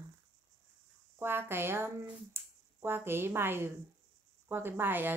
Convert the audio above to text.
Qua cái bài.